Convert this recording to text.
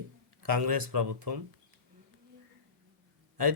కాంగ్రెస్ ప్రభుత్వం. అయితే.